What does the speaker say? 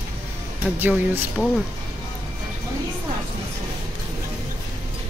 Отдел US Polo.